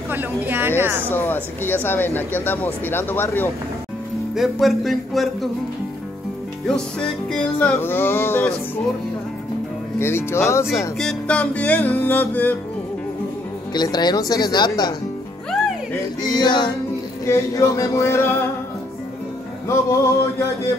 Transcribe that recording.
Colombiana. Eso, así que ya saben, aquí andamos tirando barrio. De puerto en puerto, yo sé que la vida es corta. ¡Qué dichosa! Así que también la debo. Que les trajeron serenata. El día que yo me muera, no voy a llevar.